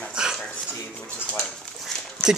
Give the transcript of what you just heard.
Minutes to start to teeth, which is what. Could